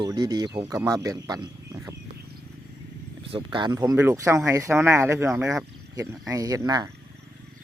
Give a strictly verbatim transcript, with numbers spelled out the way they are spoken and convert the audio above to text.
ดีๆผมก็มาแบ่งปันนะครับ ประสบการณ์ผมเป็นลูกเศร้าไห้เศร้าหน้าเลยพี่น้องนะครับเห็นไห้เห็นหน้า